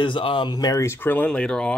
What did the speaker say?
Is Mary's Krillin later on.